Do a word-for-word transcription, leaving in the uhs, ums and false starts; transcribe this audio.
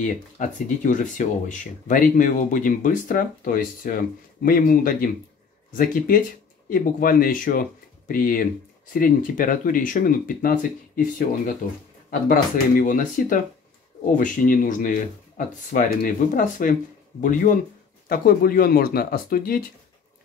И отцедите уже все овощи. Варить мы его будем быстро, то есть мы ему дадим закипеть и буквально еще при средней температуре еще минут пятнадцать, и все, он готов. Отбрасываем его на сито, овощи ненужные, отсваренные выбрасываем. Бульон. Такой бульон можно остудить.